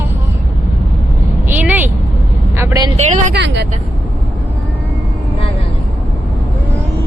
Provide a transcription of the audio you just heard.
ઈ નહીં, આપણે એને તેડવા કાં ગયા હતા? ના.